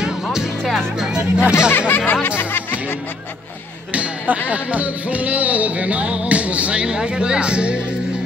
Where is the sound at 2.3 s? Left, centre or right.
Left.